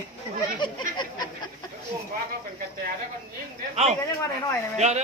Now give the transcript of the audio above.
อุ้มว่าเขาเป็นกระแตแล้วมันยิงเด้ เอ้า นี่ก็ยังว่าน้อยๆนะแม่ เดี๋ยว